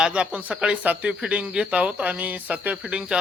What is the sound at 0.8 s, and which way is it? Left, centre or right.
Speech, right.